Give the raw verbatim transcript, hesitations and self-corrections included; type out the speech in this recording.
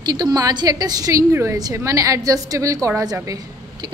কিন্তু মাঝে একটা স্ট্রিং রয়েছে, মানে অ্যাডজাস্টেবল করা যাবে, ঠিক।